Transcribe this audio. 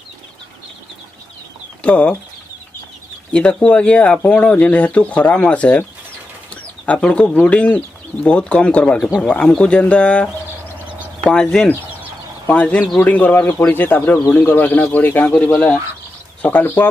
ତ ଇତାକୁ ଆଜ୍ଞା ଆପଣ ଯେହେତୁ ଖରା ମାସେ ଆପଣଙ୍କୁ ବ୍ରୁଡ଼ିଂ ବହୁତ କମ୍ କରବାର୍କେ ପଡ଼ବା। ଆମକୁ ଯେନ୍ତା 5 ଦିନ ବ୍ରୁଡ଼ିଂ କରବାର୍କେ ପଡ଼ିଛେ, ତାପରେ ବ୍ରୁଡ଼ିଂ କରବାର୍କେ ନାଇଁ ପଡ଼ି। କାଁ କରି ବୋଲେ ସକାଳ ପୁଆ।